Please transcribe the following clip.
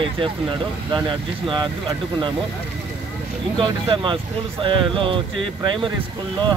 చేస్తున్నాడు. దాన్ని అబ్జెక్షన్ అడ్డుకున్నాము. ఇంకొకటి సార్, మా స్కూల్లో వచ్చి ప్రైమరీ స్కూల్లో.